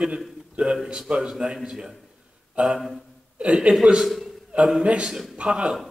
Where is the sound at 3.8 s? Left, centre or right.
Centre.